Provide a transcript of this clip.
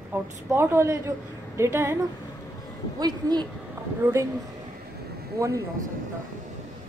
Hotspot वाले जो data है ना, वो इतनी अपलोडिंग वो नहीं हो सकता।